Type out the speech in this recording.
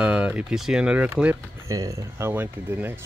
If you see another clip, I went to the next.